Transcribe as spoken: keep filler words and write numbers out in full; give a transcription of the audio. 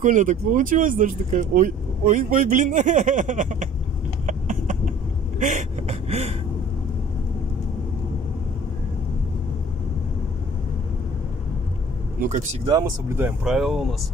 Прикольно так получилось, даже такая, ой, ой, ой, блин. Ну, как всегда, мы соблюдаем правила у нас.